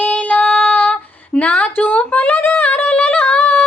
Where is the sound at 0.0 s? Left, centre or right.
Left.